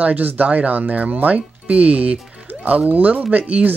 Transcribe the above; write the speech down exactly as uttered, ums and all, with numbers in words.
I just died on there might be a little bit easier.